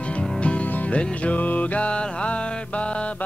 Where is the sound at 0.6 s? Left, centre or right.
Left.